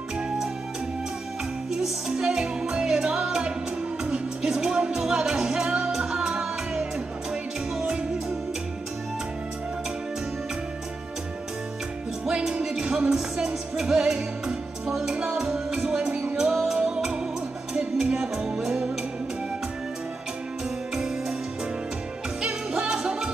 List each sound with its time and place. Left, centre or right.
1.7 s music: centre
12.3 s music: centre
15.1 s music: centre
16.1 s music: right
20.9 s music: centre
22.4 s music: centre